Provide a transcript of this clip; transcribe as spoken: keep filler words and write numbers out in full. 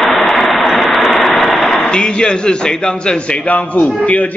第一件事谁当正谁当副，第二件。